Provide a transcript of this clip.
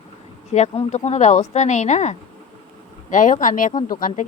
সেরকম তো কোনো ব্যবস্থা নেই না। যাই হোক, আমি এখন দোকান থেকে।